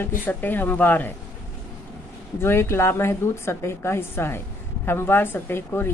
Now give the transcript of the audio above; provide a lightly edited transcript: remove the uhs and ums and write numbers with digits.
की सतह हमवार है, जो एक लामहदूद सतह का हिस्सा है। हमवार सतह को।